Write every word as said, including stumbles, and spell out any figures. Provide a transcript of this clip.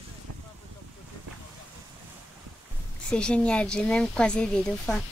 C'est génial, j'ai même croisé des dauphins.